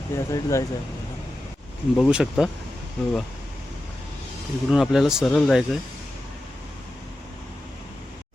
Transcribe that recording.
या साईड जायचं आहे आपल्याला. बघू शकता, बघा, इकडून आपल्याला सरळ जायचं आहे.